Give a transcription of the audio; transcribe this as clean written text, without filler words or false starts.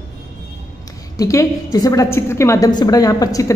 ठीक है, जैसे बेटा चित्र के माध्यम से बेटा यहाँ पर चित्र।